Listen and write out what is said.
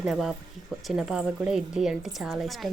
చిన్న పాపకి కూడా ఇడ్లీ అంటే చాలా ఇష్టం.